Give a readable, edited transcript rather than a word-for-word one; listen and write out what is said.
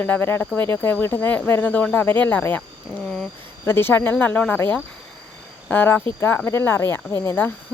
അവരടക്ക് വരുമൊക്കെ വീട്ടിൽ നിന്ന് വരുന്നത് കൊണ്ട് അവരെല്ലാം അറിയാം. പ്രതീക്ഷേട്ടനെല്ലാം നല്ലോണം അറിയാം, റാഫിക്ക അവരെല്ലാം അറിയാം. പിന്നെ ഇതാ.